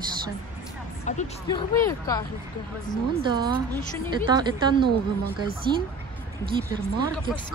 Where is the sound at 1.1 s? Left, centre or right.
Left.